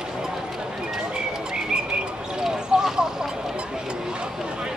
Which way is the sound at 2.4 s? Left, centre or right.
Centre.